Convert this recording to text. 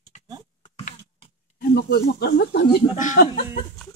잘 먹고 젓가락 못 던지네.